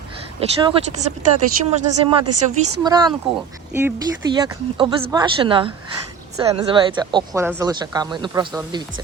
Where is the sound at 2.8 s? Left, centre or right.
Centre.